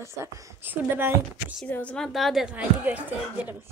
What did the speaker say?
Şurada ben size o zaman daha detaylı gösterebilirim.